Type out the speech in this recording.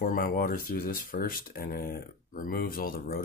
Pour my water through this first, and it removes all the